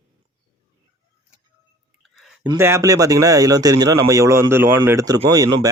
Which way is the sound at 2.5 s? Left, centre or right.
Centre.